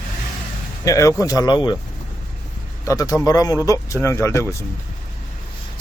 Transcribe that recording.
예, 에어컨 잘 나오고요. 따뜻한 바람으로도 전양 잘 되고 있습니다.